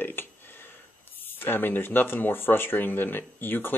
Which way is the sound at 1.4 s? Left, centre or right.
Left.